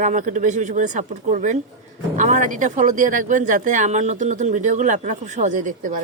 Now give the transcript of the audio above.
আমাকে একটু বেশি বেশি করে সাপোর্ট করবেন। আমার আইডিটা ফলো দিয়ে রাখবেন, যাতে আমার নতুন নতুন ভিডিওগুলো আপনারা খুব সহজেই দেখতে পারেন।